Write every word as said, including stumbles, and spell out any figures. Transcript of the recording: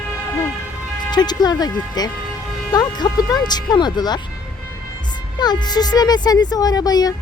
Çocuklar da gitti. Daha kapıdan çıkamadılar. Ya süslemeseniz o arabayı.